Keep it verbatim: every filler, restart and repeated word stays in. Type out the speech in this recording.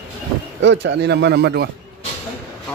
O chani nama nama donga.